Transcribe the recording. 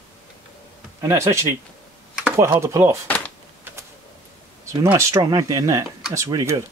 And that's actually quite hard to pull off. It's a nice strong magnet in that. That's really good.